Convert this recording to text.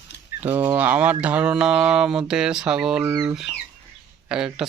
তো আমার ধারণা মতে ছাগল এক একটা।